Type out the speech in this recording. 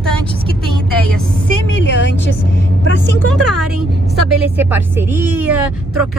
Que têm ideias semelhantes para se encontrarem, estabelecer parceria, trocar.